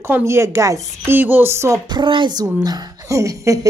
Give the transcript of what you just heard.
Come here, guys. E go surprise una.